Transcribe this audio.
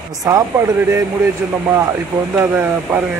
சாப்பாடு ரெடியாகி மூடி வச்சுருந்தோமா. இப்போ வந்து அதை பாருங்கள்.